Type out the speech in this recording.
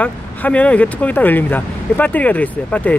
하면은 이게 뚜껑이 딱 열립니다. 배터리가 들어있어요. 배터리.